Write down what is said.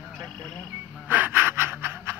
Check that out.